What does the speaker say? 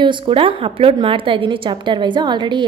ಕೂಡ ಅಪ್ಲೋಡ್ ಮಾಡ್ತಾ ಇದ್ದೀನಿ chapter wise. Already.